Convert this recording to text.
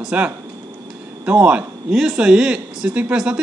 Tá certo? Então, olha, isso aí vocês têm que prestar atenção.